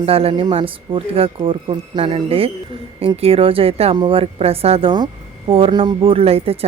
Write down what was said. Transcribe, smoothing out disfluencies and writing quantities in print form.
ఉండాలని మనస్ఫూర్తిగా కోరుకుంటున్నానండి. ఇంక ఈరోజు అయితే అమ్మవారికి ప్రసాదం పూర్ణం బూరెలు అయితే.